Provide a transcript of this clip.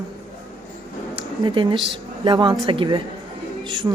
Ne denir? Lavanta gibi. Şunlar.